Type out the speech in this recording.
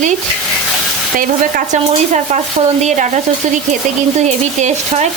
তাই এইভাবে কাঁচামরিচ আর পাঁচফোড়ন দিয়ে ডাঁটা চচ্চড়ি খেতে কিন্তু হেভি টেস্ট হয়।